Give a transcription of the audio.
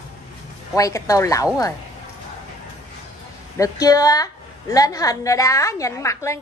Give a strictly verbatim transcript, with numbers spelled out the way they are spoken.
Quay cái tô lẩu rồi. Được chưa? Lên hình rồi đó, nhìn mặt lên.